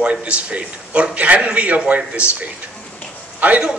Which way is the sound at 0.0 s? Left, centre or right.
Right.